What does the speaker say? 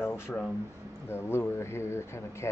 From the lure here, kind of.